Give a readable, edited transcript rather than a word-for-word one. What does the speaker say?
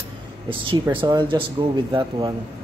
is cheaper, so I'll just go with that one.